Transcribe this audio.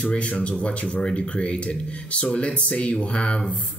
Iterations of what you've already created. So let's say you have